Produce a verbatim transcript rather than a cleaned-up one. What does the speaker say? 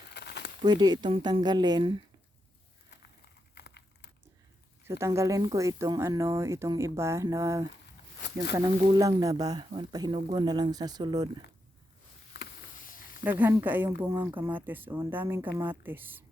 Pwede itong tanggalin. So tanggalin ko itong ano, itong iba na yung kanang gulang na ba, pahinugon na lang sa sulod. Daghan kaayong bungang kamatis oh, ang daming kamatis.